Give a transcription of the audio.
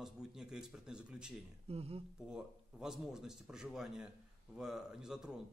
Нас будет некое экспертное заключение по возможности проживания в незатронутом.